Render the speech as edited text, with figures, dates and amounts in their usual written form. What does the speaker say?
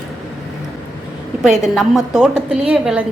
இப்போ இது நம்ம தோட்டத்திலேயே விளைஞ்ச.